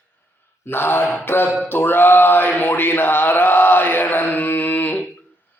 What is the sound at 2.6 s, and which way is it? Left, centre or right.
Mantra, left.